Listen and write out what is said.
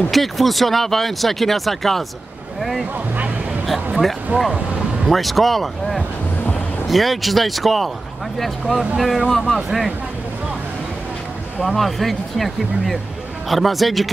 O que que funcionava antes aqui nessa casa? Hein? Uma escola. Uma escola? É. E antes da escola? Antes da escola primeiro era um armazém. O armazém que tinha aqui primeiro. Armazém de